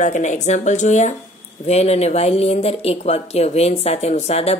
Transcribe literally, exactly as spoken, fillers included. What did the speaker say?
એના એક્ઝામ્પલ જોયા. વેન અને વાઇલની અંદર એક વાક્ય વેન સાથેનું સાદા.